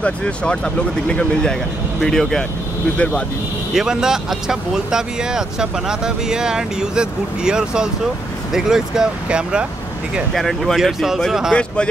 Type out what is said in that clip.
अच्छे से शॉर्ट्स आप लोगों को देखने को मिल जाएगा वीडियो के कुछ देर बाद ही। ये बंदा अच्छा बोलता भी है, अच्छा बनाता भी है and uses good gears also. देख लो इसका कैमरा, ठीक है, Canon 200D, best budget.